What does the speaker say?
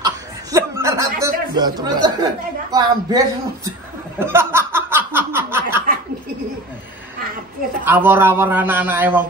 800. Ya coba. Klambes. Awor-awor anak-anake wong.